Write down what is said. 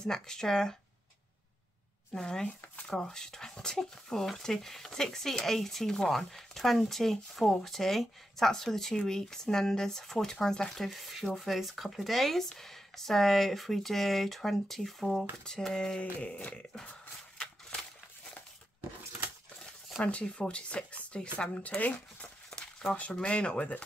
An extra, no, gosh, 20, 40, 60, 81, 20, 40. So that's for the 2 weeks, and then there's £40 left over fuel for those couple of days. So if we do 20, 40, 20, 40, 60, 70. Gosh, I'm really not with it.